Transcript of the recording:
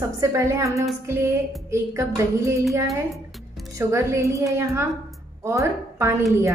सबसे पहले हमने उसके लिए 1 कप दही ले लिया है, शुगर ले ली है यहाँ और पानी लिया।